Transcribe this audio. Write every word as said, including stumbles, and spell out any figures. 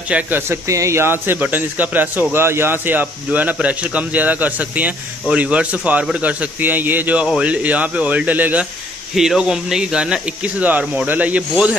Check कर सकते हैं, यहाँ से बटन इसका प्रेस होगा, यहाँ से आप जो है ना प्रेशर कम ज़्यादा कर सकते हैं और रिवर्स फॉरवर्ड कर सकते हैं। ये जो ऑयल यहाँ पे ऑयल डलेगा, हीरो कंपनी की गन है, इक्कीस हज़ार मॉडल है, ये बहुत।